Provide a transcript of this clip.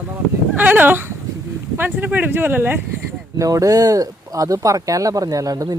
ആണോ? മനസ്സിനെ പേടിപ്പിച്ച പോലല്ലേ? എന്നോട് അത് പറിക്കാനല്ല പറഞ്ഞ, അല്ലാണ്ട്.